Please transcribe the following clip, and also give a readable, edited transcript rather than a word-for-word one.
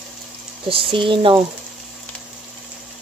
Tocino.